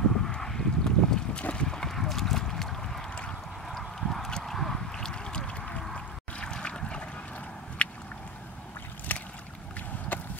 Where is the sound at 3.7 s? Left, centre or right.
Centre; by 7.9 s left.